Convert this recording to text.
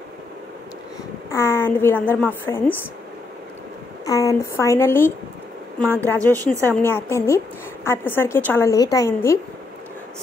And వీళ్ళందరూ మా friends. And finally మా గ్రాడ్యుయేషన్ సెరమనీ అయిపోయింది. అయిపోయేసరికి చాలా లేట్ అయింది.